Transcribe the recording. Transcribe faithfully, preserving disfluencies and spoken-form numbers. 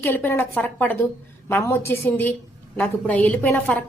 వెళ్ళిపోయినా నాకు ఫరక్ పడదు. మా అమ్మ వచ్చేసింది, నాకు ఇప్పుడు వెళ్ళిపోయినా ఫరక్.